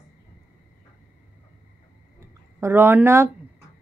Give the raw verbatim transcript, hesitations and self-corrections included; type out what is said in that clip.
Raunak.